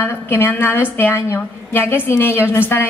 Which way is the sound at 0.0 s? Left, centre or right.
Left.